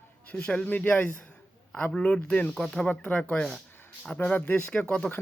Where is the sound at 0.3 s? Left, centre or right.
Centre.